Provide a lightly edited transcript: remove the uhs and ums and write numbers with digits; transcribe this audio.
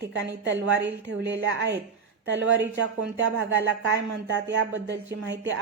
ठिकाणी तलवारी ठेवलेल्या आहेत. तलवारीच्या कोणत्या भागाला काय म्हणतात याबद्दलची माहिती.